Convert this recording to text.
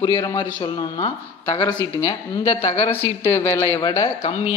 புரியிற மாதிரி சொல்லணும்னா தகர சீட்டுங்க. இந்த தகர சீட்டு விலையை விட கம்மியாக.